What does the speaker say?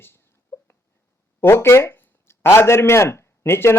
Okay, આ દરમિયાન નીચેના.